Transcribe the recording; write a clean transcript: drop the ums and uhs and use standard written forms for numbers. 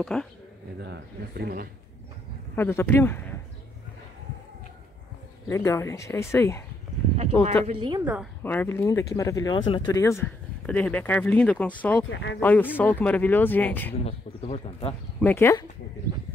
Carro? É da minha prima lá. Ah, da tua prima? É. Legal, gente. É isso aí. Aqui uma árvore linda, ó. Uma árvore linda aqui, maravilhosa, natureza. Cadê, Rebeca? Árvore linda com sol. Aqui, olha o sol, que maravilhoso, gente. Eu tô voltando, tá? Como é que é?